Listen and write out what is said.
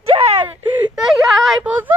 Dead! They got hypothermia!